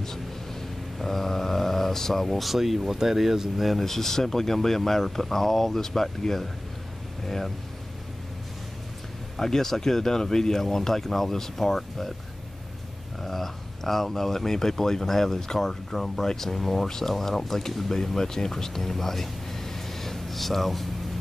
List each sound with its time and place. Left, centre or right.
0.0 s a sound: centre
2.2 s speech: centre
3.8 s speech: centre
9.4 s speech: centre
13.2 s speech: centre